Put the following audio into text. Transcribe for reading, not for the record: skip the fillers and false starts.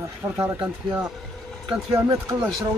حفرتها راه كانت فيها ما تقل 10.